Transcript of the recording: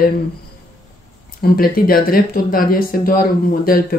Împletit de-a dreptul, dar este doar un model pe